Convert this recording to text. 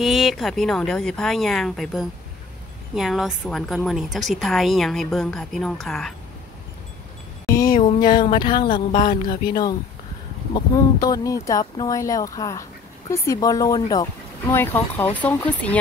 ริกค่ะพี่น้อง เดี๋ยวสิพาย่างไปเบิ่ง ย่างเลาะสวนก่อนมื้อนี้ จักสิถ่ายอิหยังให้เบิ่งค่ะพี่น้องค่ะ นี่อุ้มย่างมาทางหลังบ้านค่ะพี่น้อง บักฮุ่งต้นนี่จับหน่วยแล้วค่ะ คือสิบ่โลนดอก หน่วยของเขาทรงคือสิใหญ่